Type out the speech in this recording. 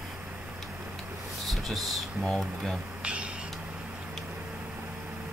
Such a small gun.